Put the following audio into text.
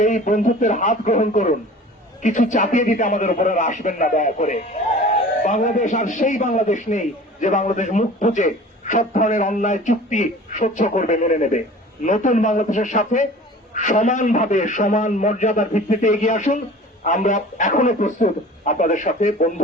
এই বন্ধুত্বের হাত গ্রহণ করুন, কিছু চাপিয়ে দিতে আমাদের উপরে আর আসবেন না দয়া করে। বাংলাদেশ আর সেই বাংলাদেশ নেই যে বাংলাদেশ মুখ বুজে সব ধরনের অন্যায় চুক্তি সহ্য করবে, মেনে নেবে। নতুন বাংলাদেশের সাথে সমানভাবে সমান মর্যাদার ভিত্তিতে এগিয়ে আসুন। আমরা এখনো প্রস্তুত আপনাদের সাথে বন্ধু।